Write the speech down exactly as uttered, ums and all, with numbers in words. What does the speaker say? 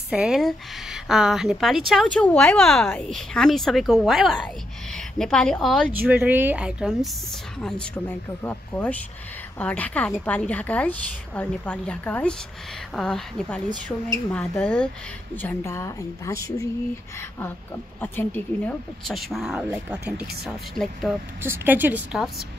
Sale Nepali Chow Chow Y Y, हामी सबैको Y Y. Nepali all jewellery items, इन्स्ट्रुमेन्टहरू, of course Dhaka, Nepali ढाकाज, all Nepali ढाकाज, Nepali instrument, मादल, झन्डा and बाँसुरी, authentic you know चस्मा, like authentic stuffs, like just casual stuffs.